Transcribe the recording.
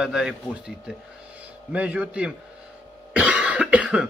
Da je pustite. Međutim,